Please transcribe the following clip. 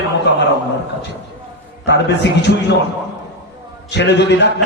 মতো আমার আল্লাহর কাছে, তার বেশি কিছুই নয়। ছেলে যদি ডাক্তার।